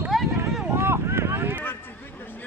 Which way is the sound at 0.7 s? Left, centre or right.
Right.